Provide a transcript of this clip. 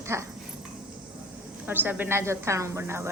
હર્ષાબેન આજ અથાણું બનાવવા.